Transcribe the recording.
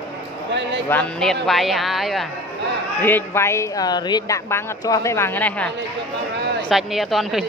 វ៉ាន់នៀតវាយហើយបាទ រាជវាយរាជដាក់បាំងអត់ជាប់ទេបាទថ្ងៃនេះបាទ សាច់នេះអត់ទាន់ឃើញ។